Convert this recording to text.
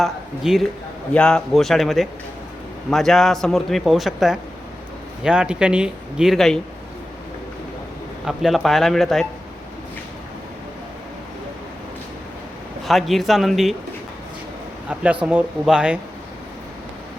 गीर या गोशाळेमध्ये. माझ्यासमोर तुम्ही पाहू शकता, ह्या ठिकाणी गीर गाई आपल्याला पाहायला मिळत आहेत. हा गीरचा नंदी आपल्यासमोर उभा आहे.